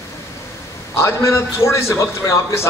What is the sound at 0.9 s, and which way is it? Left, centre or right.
A man's voice, left.